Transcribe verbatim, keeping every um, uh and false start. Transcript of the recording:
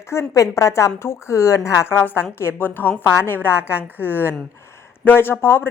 ขึ้นเป็นประจำทุกคืนหากเราสังเกตบนท้องฟ้าในเวลากลางคืน โดยเฉพาะ